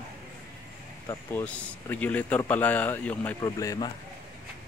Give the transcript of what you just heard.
Tapos regulator pala yung may problema.